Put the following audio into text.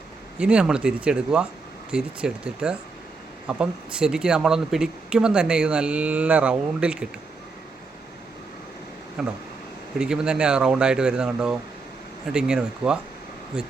ഇനി നമ്മൾ തിരിച്ചെടുക്കുക. തിരിച്ചെടുത്തിട്ട് അപ്പം ശരിക്കും നമ്മളൊന്ന് പിടിക്കുമ്പം തന്നെ ഇത് നല്ല റൗണ്ടിൽ കിട്ടും. കണ്ടോ, പിടിക്കുമ്പം തന്നെ റൗണ്ടായിട്ട് വരുന്നത് കണ്ടോ. എന്നിട്ട് ഇങ്ങനെ വെക്കുക.